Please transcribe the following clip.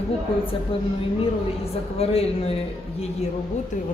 Перегукується певною мірою із акварельною її роботою.